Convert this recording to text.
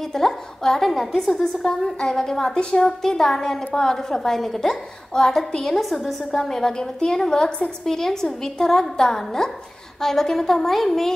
හිතලා ඔයාට නැති සුදුසුකම් ඒ වගේම අතිශයෝක්තිය දාන්න යන්න එපා ඔයාගේ ප්‍රොෆයිල් එකට. ඔයාට තියෙන සුදුසුකම් ඒ වගේම තියෙන වර්ක්ස් එක්ස්පීරියන්ස් විතරක් දාන්න. ඒ වගේම තමයි මේ.